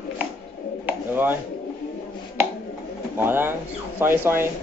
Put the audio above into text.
Được rồi. Bỏ ra, xoay xoay.